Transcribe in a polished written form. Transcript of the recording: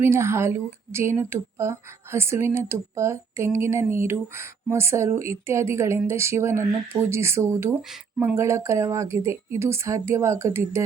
ಹೂವಿನ ಹಾಲು, ಜೇನುತುಪ್ಪ, ಹಸುವಿನ ತುಪ್ಪ, ತೆಂಗಿನ ನೀರು, ಮೊಸರು ಇತ್ಯಾದಿಗಳಿಂದ ಶಿವನನ್ನು ಪೂಜಿಸುವುದು ಮಂಗಳಕರವಾಗಿದೆ. ಇದು ಸಾಧ್ಯವಾಗದಿದ್ದರೆ.